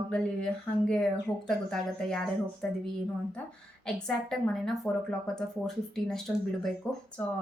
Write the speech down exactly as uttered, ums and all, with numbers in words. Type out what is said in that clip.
ಅಲ್ಲಿ ಹಾಗೆ ಹೋಗ್ತಾ ಗೊತ್ತಾಗುತ್ತೆ ಯಾರ್ಯಾರು ಹೋಗ್ತಾ ಇದೀವಿ ಏನು ಅಂತ. ಎಕ್ಸಾಕ್ಟಾಗಿ ಮನೇನ ಫೋರ್ ಓ ಕ್ಲಾಕ್ ಅಥವಾ ಫೋರ್ ಫಿಫ್ಟೀನ್ ಅಷ್ಟರಲ್ಲಿ ಬಿಡಬೇಕು. ಸೊ.